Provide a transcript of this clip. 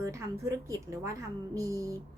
ทำธุรกิจหรือว่าทำมี